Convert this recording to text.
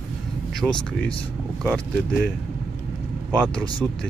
Ce-o scris? O carte de 400.